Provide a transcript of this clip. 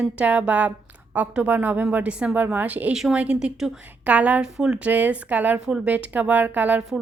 বা October, November, December মাস, এই সময় কিন্তু একটু colourful dress, colourful bed cover, colourful.